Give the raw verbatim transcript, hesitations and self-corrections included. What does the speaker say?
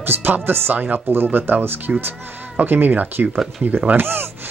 Just pop the sign up a little bit, that was cute. Okay, maybe not cute, but you get what I mean.